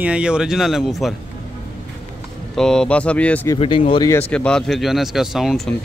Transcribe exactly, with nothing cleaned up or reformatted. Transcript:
है, ये ओरिजिनल है वूफर। तो बस अब ये इसकी फिटिंग हो रही है, इसके बाद फिर जो है ना इसका साउंड सुनते।